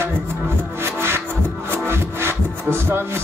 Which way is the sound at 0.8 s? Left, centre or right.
Right.